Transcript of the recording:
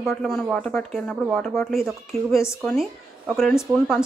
Bottle మనం water పట్టుకెళ్ళినప్పుడు water bottle ఇది ఒక క్యూబ్ వేసుకొని ఒక 2 స్పూన్లు.